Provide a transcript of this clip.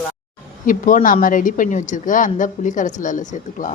இப்போது நாம் ரெடி பண்ணி வச்சுருக்க அந்த புளி கரைசல் அதில் சேர்த்துக்கலாம்.